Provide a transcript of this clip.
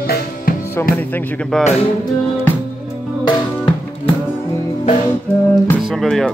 So many things you can buy. There's somebody out.